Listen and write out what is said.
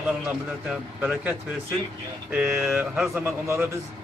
Millete bereket versin. Her zaman onlara biz.